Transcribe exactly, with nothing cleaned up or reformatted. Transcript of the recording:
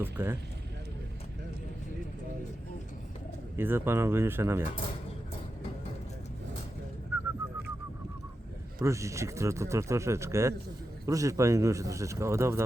Stówkę. I do pana Eugeniusza na miarę. Ruszyć ci tro, tro, tro, troszeczkę. Ruszyć panie Eugeniuszu troszeczkę. O, dobra.